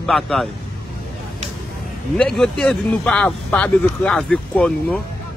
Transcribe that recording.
Batay. Nèg yo te di nou pa bezwen kraze kò nou non.